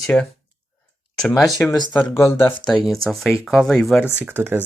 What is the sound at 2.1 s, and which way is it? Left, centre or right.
Speech, left.